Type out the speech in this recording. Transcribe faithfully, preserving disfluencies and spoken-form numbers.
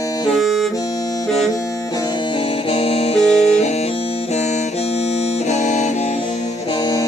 (no speech)